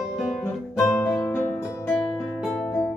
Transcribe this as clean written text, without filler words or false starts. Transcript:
(no speech)